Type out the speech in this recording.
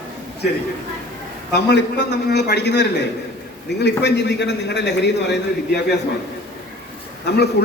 ശരി, നമ്മളിപ്പം നമ്മൾ പഠിക്കുന്നവരല്ലേ? നിങ്ങളിപ്പം ചിന്തിക്കേണ്ട നിങ്ങളുടെ ലഹരി എന്ന് പറയുന്നത് വിദ്യാഭ്യാസമാണ്. നമ്മൾ ഫുൾ.